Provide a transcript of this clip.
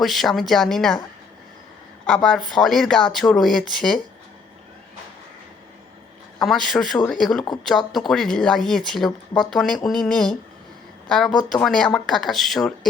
অবশ্য আমি জানি না। আবার ফলের গাছও রয়েছে। আমার শ্বশুর এগুলো খুব যত্ন করে লাগিয়েছিল, বর্তমানে উনি নেই। তারা বর্তমানে আমার কাকা শ্বশুর।